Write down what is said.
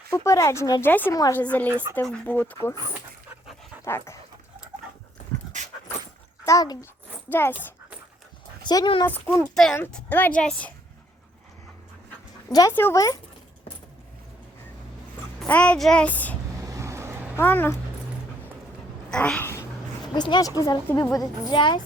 Попередження, Джесі може залізти в будку. Так. Так, Джесі. Сьогодні у нас контент. Давай, Джесі. Джесі, ви? Ей, Джесі. Ладно. Ех, вкусняшки зараз тобі будуть, Джесі.